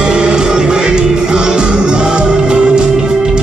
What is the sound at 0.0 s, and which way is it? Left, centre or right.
Music, right.